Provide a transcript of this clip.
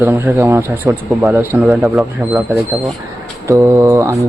তোমার সাথে কেমন আছো? আশা করছি খুব ভালো আছো। নতুন একটা ব্লগটা দেখতে পাবো। তো আমি।